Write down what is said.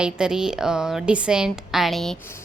काहीतरी डिसेंट आणि.